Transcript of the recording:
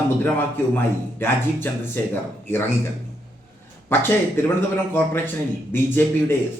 മുദ്രാവാക്യവുമായി രാജീവ് ചന്ദ്രശേഖർ ഇറങ്ങിക്കഴിഞ്ഞു. പക്ഷേ തിരുവനന്തപുരം കോർപ്പറേഷനിൽ BJPയുടെ